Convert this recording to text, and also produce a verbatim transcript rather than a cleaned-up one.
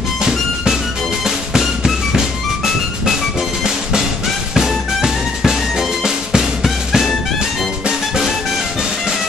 (no speech)